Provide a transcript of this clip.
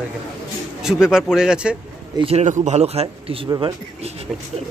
Tissue paper পড়ে গেছে, এই ছেলেটা খুব ভালো খায় টিস্যু পেপার।